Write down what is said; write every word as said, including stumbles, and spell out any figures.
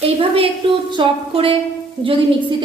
এইভাবে একটু চপ করে যদি মিক্সিতে।